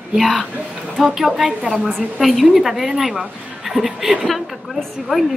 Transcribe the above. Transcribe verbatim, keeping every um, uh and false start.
いや、東京帰ったらもう絶対にウニ食べれないわ。なんかこれすごいんです。